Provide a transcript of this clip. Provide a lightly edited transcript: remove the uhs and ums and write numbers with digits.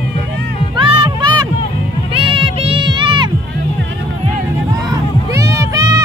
Bongbong! BBM! BBM!